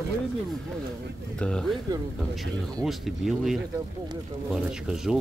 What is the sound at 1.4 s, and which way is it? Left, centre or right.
Speech, centre.